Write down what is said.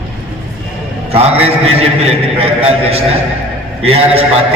కాంగ్రెస్, బీజేపీలు ఎన్ని ప్రయత్నాలు చేసినా బీఆర్ఎస్ పార్టీ.